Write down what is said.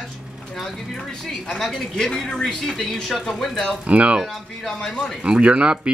And I'll give you the receipt. I'm not going to give you the receipt, then you shut the window. No. And I'm beat on my money. You're not beat.